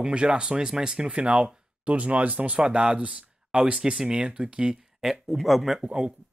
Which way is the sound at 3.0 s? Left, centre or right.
Right.